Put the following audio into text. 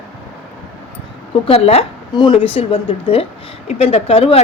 குக்கரில் 3 விசில் வந்துடுது. இப்போ இந்த கருவாடை.